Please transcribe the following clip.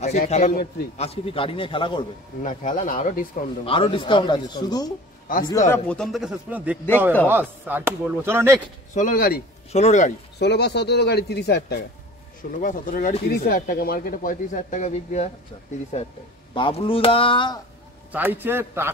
আজকে খেলা helmet free. আজকে কি গাড়ি নিয়ে খেলা করবে? না, খেলা না, আরো ডিসকাউন্ট দেবো। আরো ডিসকাউন্ট আছে। শুধু ভিডিওটা প্রথম থেকে শেষ পর্যন্ত দেখতে হবে বস, আর কি বলবো। চলো নেক্সট। 16 গাড়ি। 16 গাড়ি। 16 বা 17 গাড়ি 30,000 টাকা। 16 বা 17 গাড়ি 30,000 টাকা। মার্কেটে 35,000 টাকা বিক্রি হয়। 30,000 টাকা। বাবলুদা চাইছে।